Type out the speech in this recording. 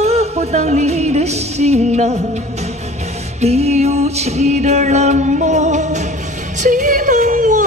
不到你的心啊，你如此的冷漠，只当我。